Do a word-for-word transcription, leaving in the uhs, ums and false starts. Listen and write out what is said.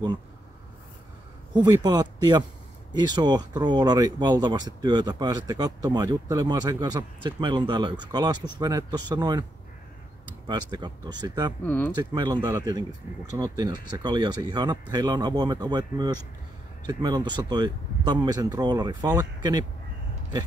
Kuin huvipaattia, iso troolari, valtavasti työtä. Pääsette katsomaan, juttelemaan sen kanssa. Sitten meillä on täällä yksi kalastusvene tuossa noin. Pääsette katsoa sitä. Mm. Sitten meillä on täällä tietenkin, niin kuin sanottiin äsken, se Kaljaasi ihana. Heillä on avoimet ovet myös. Sitten meillä on tuossa toi Tammisen troolari Falkeni.